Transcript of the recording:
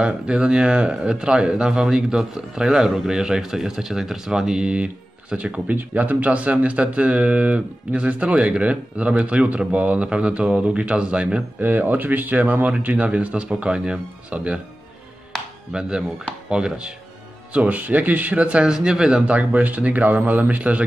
Jedynie dam wam link do traileru gry, jeżeli jesteście zainteresowani i chcecie kupić. Ja tymczasem niestety nie zainstaluję gry. Zrobię to jutro, bo na pewno to długi czas zajmie. Oczywiście mam Origina, więc na spokojnie sobie będę mógł pograć. Cóż, jakiejś recenzji nie wydam, tak, bo jeszcze nie grałem, ale myślę, że